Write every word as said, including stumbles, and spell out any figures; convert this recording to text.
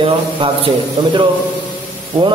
ભાગ છે. તો મિત્રો, પૂર્ણ.